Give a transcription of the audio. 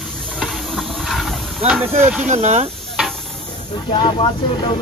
నా మెసేజ్ వచ్చిందన్నా. क्या बात से.